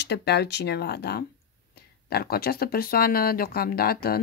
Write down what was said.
Pe altcineva, da? Dar cu această persoană, deocamdată,